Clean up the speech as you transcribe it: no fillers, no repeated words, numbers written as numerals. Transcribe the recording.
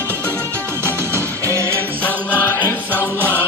El salla, el salla.